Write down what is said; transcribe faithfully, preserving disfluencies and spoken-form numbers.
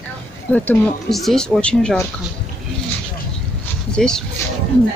Поэтому здесь очень жарко. Здесь.